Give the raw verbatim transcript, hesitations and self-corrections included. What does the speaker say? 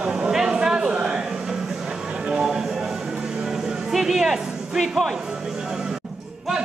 End battle. C D S, three points. One.